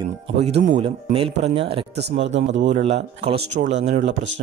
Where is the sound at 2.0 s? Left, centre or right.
Right.